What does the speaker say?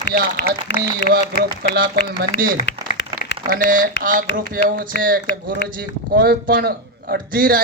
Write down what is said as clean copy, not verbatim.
આત્મીય યુવા ગ્રુપ કલાકુંજ મંદિર. અને આ ગ્રુપ એવું છે કે ગુરુજી કોઈ પણ અડધી રાત.